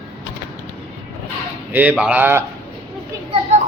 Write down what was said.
ए बाळा.